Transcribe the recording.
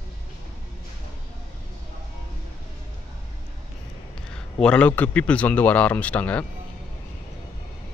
ஓரளவுக்கு பீப்புள்ஸ் வந்து வர ஆரம்பிச்சிட்டாங்க.